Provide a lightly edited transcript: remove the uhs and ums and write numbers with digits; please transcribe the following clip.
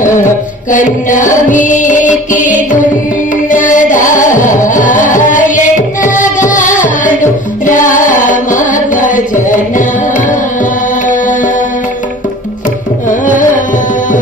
కన్నమీకినున్నదా ఎన్నగాను రామ భజన.